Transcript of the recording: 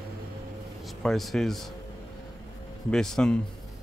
Spices, besan.